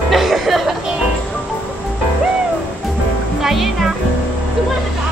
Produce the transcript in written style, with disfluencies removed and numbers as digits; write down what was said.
Saya nak. Semua.